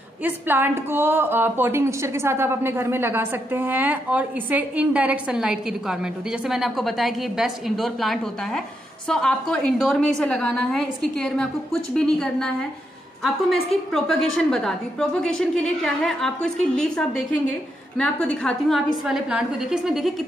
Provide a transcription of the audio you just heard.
इस प्लांट को potting mixture के साथ आप अपने घर में लगा सकते हैं और इसे इनडायरेक्ट सनलाइट की रिक्वायरमेंट होती है। जैसे मैंने आपको बताया कि ये best indoor plant होता है, सो आपको इंडोर में इसे लगाना है। इसकी केयर में आपको कुछ भी नहीं करना है। आपको मैं इसकी प्रोपेगेशन बताती हूँ। प्रोपेगेशन के लिए क्या है, आपको इसकी लीव्स आप देखेंगे, मैं आपको दिखाती हूँ। आप इस वाले प्लांट को देखिए, इसमें देखिए।